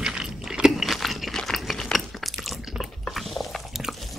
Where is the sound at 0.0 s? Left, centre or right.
Centre.